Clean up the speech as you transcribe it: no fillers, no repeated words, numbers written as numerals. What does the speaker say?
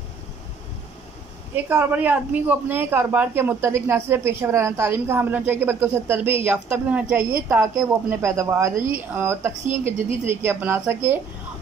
एक कारोबारी आदमी को अपने कारोबार के मुतल्लिक न सिर्फ पेशा वराना तालीम का हामिल होना चाहिए, बल्कि उसे तरबियत याफ्ता भी होना चाहिए, ताकि वो अपने पैदावारी और तकसीम के जदीद तरीके अपना सके।